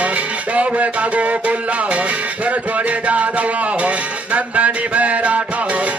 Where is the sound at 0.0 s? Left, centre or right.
Right.